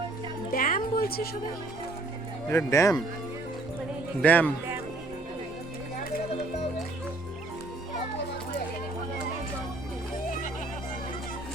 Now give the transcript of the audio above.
Dam বলছে সবাই। এটা ড্যাম, ড্যাম।